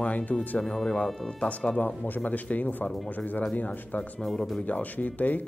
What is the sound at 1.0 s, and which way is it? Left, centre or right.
Speech, centre.